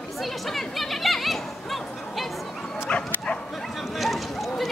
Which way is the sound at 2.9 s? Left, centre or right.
Left.